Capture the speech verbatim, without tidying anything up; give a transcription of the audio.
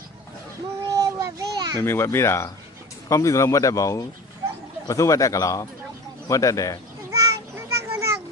မေမေဝယ်ပေးတာ မေမေဝယ်ပေးတာကောင်းပြီတော့မွတ်တက်ပါဘူးဘသူဝက်တက်ကလားဝက်တက်တယ်။